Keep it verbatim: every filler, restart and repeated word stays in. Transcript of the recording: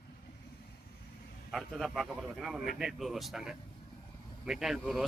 அடுத்ததாக பார்க்க போகிறது பார்த்தீங்கன்னா நம்ம mid night blue rose தாங்க. Mid night blue rose.